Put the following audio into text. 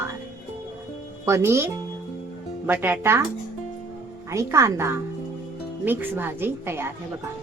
पनीर, बटाटा आणि कांदा मिक्स भाजी तयार. हे बघा.